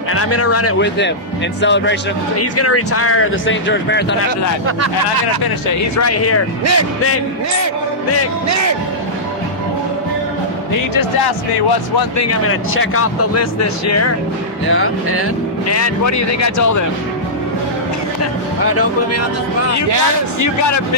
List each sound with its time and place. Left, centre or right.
0.1 s speech: left
5.8 s speech: left
6.6 s speech: right
10.7 s speech: left
12.2 s speech: left
18.7 s speech: left
20.3 s speech: left